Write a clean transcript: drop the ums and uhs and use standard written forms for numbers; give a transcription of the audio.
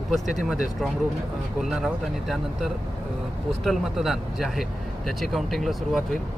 उपस्थितीमध्ये strong room खोलणार आहोत आणि त्यानंतर पोस्टल मतदान जे आहे त्याची काउंटिंगला सुरुवात होईल.